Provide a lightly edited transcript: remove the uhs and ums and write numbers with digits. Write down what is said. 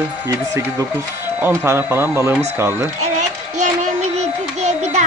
7, 8, 9, 10 tane falan balığımız kaldı. Evet, yemeğimizi içeceği bir daha.